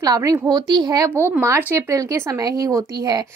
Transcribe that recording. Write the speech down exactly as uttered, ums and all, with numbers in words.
Flowering होती है वो मार्च अप्रैल के समय ही होती है।